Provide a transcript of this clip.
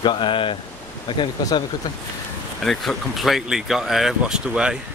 Got okay, cross over quickly, and it completely got washed away.